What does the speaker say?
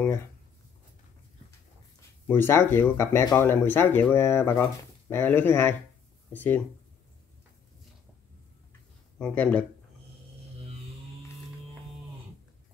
Nha. 16 triệu cặp mẹ con này, 16 triệu bà con. Mẹ lứa thứ hai. Xin. Con kem đực.